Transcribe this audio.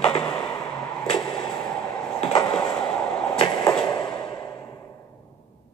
(no speech)